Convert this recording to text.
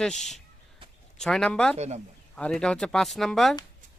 6 number. 6 number. আর এটা হচ্ছে 5 number.